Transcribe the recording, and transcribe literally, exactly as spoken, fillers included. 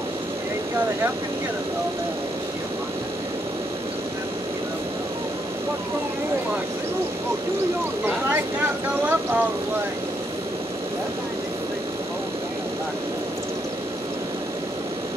Yeah, you gotta help him get up on that. What's going on, Mike? Oh, you young It might not go up all the way. That thing needs to be pulled down back up.